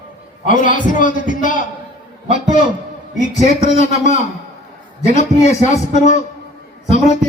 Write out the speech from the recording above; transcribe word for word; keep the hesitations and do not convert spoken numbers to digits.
ಅವರ ಆಶೀರ್ವಾದದಿಂದ ಮತ್ತು ಈ ಕ್ಷೇತ್ರದ ನಮ್ಮ ಜನಪ್ರಿಯ ಶಾಸಕರು ಸಮೃದ್ಧಿ.